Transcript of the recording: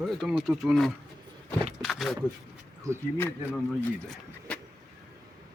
Поэтому тут воно якось хоч і медленно, но їде.